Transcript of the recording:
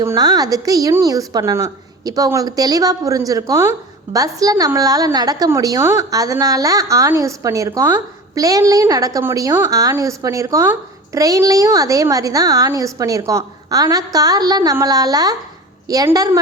அதுக்கு இன் யூஸ் பண்ணணும். இப்போ உங்களுக்கு தெளிவாக புரிஞ்சிருக்கும். பஸ்ஸில் நம்மளால் நடக்க முடியும், அதனால் ஆன் யூஸ் பண்ணியிருக்கோம். பிளேன்லேயும் நடக்க முடியும், ஆன் யூஸ் பண்ணியிருக்கோம். ட்ரெயின்லேயும் அதே மாதிரி தான் ஆன் யூஸ் பண்ணியிருக்கோம். ஆனால் காரில் நம்மளால் என்டர்.